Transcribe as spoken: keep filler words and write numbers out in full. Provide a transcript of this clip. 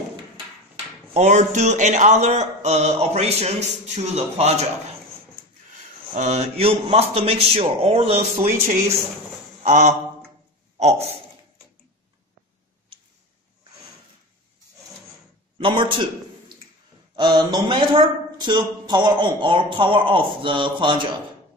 Or do any other uh, operations to the Quadjumper, uh, you must make sure all the switches are off. Number two, uh, no matter to power on or power off the Quadjumper,